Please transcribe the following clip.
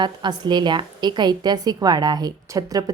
असलेल्या एक ऐतिहासिक वाडा आहे. छत्रपती.